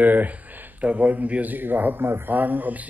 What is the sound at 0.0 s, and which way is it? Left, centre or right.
A man's voice, right.